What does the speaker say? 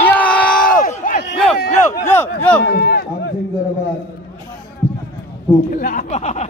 Yo, yo, yo, yo. Amsing Jorabat 2.